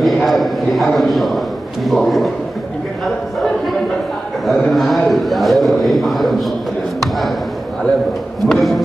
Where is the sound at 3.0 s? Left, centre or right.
Centre.